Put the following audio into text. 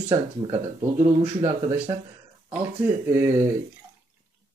Santimi kadar doldurulmuşuyla arkadaşlar 6.